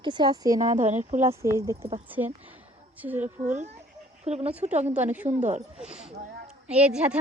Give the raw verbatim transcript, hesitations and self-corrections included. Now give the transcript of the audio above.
কিছু আছে, নানা ধরনের ফুল আছে, দেখতে পাচ্ছেন ছোট ছোট ফুল। ফুলগুলো ছোট কিন্তু অনেক সুন্দর। এর সাথে।